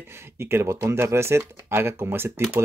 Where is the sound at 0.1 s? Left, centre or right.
Right.